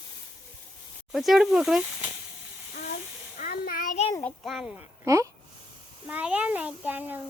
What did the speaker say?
കൊച്ചെവിടെ പോക്കളെ? ആ മരം വെക്കാന. ഏ? മരം വെക്കാനും.